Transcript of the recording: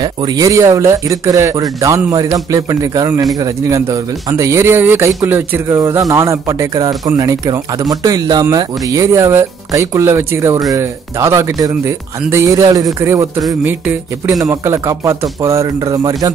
ஒரு ஏரியாவில் இருக்கிற ஒரு டான் மாதிரி தான் பிளே பண்ணிருக்காருன்னு நினைக்கிற ரஜினிகாந்த் அவர்கள். அந்த ஏரியாவே கைக்குள்ள வச்சிருக்கிறவர் தான் நானா பட்டேக்கரா இருக்கும்னு நினைக்கிறோம். அது மட்டும் இல்லாம ஒரு ஏரியாவை கைக்குள்ள வச்சுக்கிற ஒரு தாதா கிட்ட இருந்து அந்த ஏரியாவில் இருக்கிற ஒருத்தர் மீட்டு எப்படி அந்த மக்களை காப்பாற்ற போறாருன்றத மாதிரி தான்.